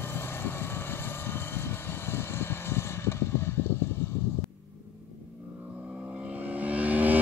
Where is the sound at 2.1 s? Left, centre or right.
Left.